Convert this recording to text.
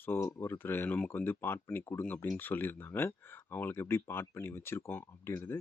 So ஒருத்தர் நமக்கு வந்து பாட் பண்ணி கொடுங்க அப்படின்னு சொல்லியிருந்தாங்க. அவங்களுக்கு எப்படி பாட் பண்ணி வச்சுருக்கோம் அப்படின்றது.